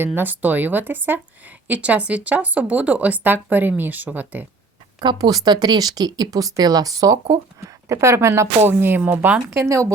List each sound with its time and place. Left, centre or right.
0.0 s speech: right
4.9 s speech: right
9.5 s speech: right